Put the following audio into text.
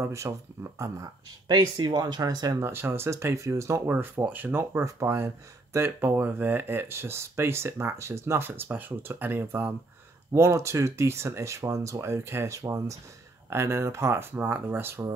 Rubbish of a match. Basically, what I'm trying to say in a nutshell is this pay-per-view is not worth watching, not worth buying. Don't bother with it. It's just basic matches, nothing special to any of them. One or two decent-ish ones or okay-ish ones, and then apart from that, the rest were